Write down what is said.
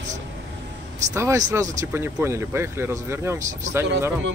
Вставай сразу, типа не поняли. Поехали, развернемся, встанем на рампу.